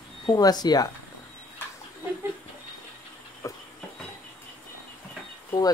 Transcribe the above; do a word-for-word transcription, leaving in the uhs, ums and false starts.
Phung a sia. Phung a.